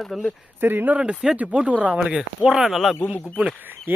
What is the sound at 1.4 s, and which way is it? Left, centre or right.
Speech, right.